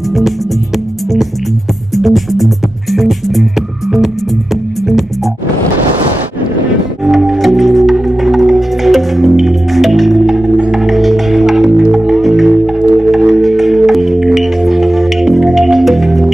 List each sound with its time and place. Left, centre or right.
2.0 s music: centre
7.1 s music: centre